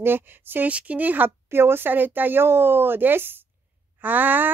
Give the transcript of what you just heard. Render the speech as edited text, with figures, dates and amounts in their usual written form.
ね、正式に発表されたようです。は